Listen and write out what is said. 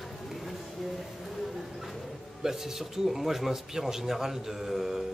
Bah, c'est surtout, moi je m'inspire en général de